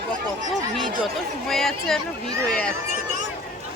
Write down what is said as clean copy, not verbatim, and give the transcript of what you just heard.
কত ভিড়, যত সময় যাচ্ছে যেন ভিড় হয়ে যাচ্ছে।